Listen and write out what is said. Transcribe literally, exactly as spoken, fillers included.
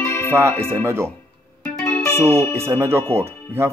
Fa is a major. So it's a major chord. We have.